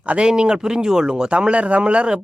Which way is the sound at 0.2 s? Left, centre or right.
Right.